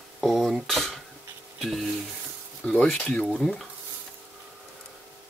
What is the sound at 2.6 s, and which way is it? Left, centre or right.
Speech, centre.